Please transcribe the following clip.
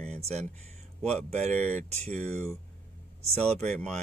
And what better to celebrate my